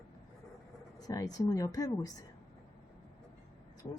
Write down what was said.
자, 이 친구는 옆에 보고 있어요.